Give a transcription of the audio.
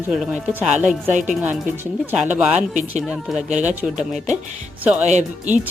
చూడడం అయితే చాలా ఎగ్జైటింగ్గా అనిపించింది, చాలా బాగా అనిపించింది అంత దగ్గరగా చూడడం అయితే. So each.